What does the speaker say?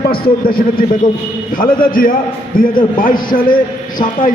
Chairperson দেশনেত্রী বেগম খালেদা জিয়া 2022 সালে 27।